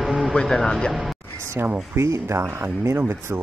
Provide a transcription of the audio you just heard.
Comunque in Thailandia. Siamo qui da almeno mezz'ora.